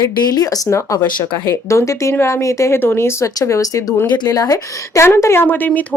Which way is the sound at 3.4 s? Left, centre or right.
Left.